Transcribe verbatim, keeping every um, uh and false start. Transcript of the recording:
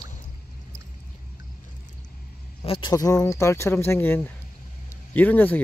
아, 초승달처럼 생긴 이런 녀석이.